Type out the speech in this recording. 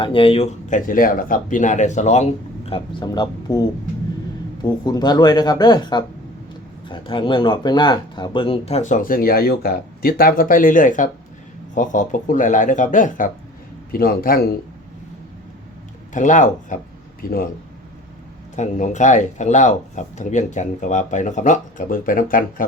ใหญ่อยู่ใกล้สิแล้วล่ะครับปีหน้าได้สลองครับสำหรับผู้คุณพารวยนะครับเด้อครับ ทางเมืองนอกเมืองหน้าถ้าเบิ่งทางช่องเสียงยาอยู่กับติดตามกันไปเรื่อยๆครับ ขอขอบพระคุณหลายๆนะครับเด้อครับ พี่น้องทางลาวครับ พี่น้อง ทางหนองคายทางลาวครับทางเวียงจันทน์ก็ว่าไปเนาะครับเนาะก็เบิ่งไปนำกันครับ